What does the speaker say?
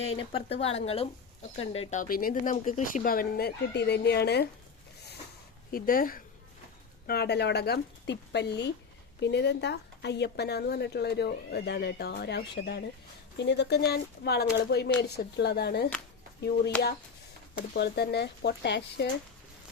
അതിനപ്പുറത്ത് വളങ്ങളും ഒക്കെ ഉണ്ട് കേട്ടോ. പിന്നെ ഇത് നമുക്ക് കൃഷിഭവനിൽ നിന്ന് കിട്ടിയത് തന്നെയാണ്. ഇത് ആടലോടകം, തിപ്പല്ലി, പിന്നെ ഇതെന്താ അയ്യപ്പന എന്ന് പറഞ്ഞിട്ടുള്ളൊരു ഇതാണ് കേട്ടോ, ഒരു ഔഷധമാണ്. പിന്നെ ഇതൊക്കെ ഞാൻ വളങ്ങൾ പോയി മേടിച്ചിട്ടുള്ളതാണ്. യൂറിയ, അതുപോലെ തന്നെ പൊട്ടാഷ്.